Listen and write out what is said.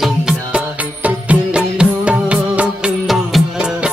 जिंदा है कितने लोग मौला।